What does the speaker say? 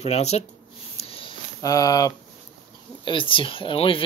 Pronounce it. It's the only